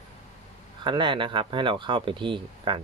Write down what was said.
ขั้นแรกนะครับให้เราเข้าไปที่การ